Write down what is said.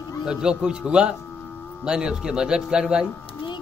तो जो कुछ हुआ मैंने उसकी मदद करवाई।